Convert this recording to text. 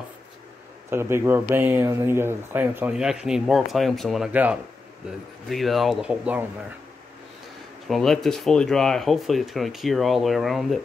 It's like a big rubber band, then you got the clamps on. You actually need more clamps than what I got to get it all to hold on there. So I'm going to let this fully dry. Hopefully it's going to cure all the way around it.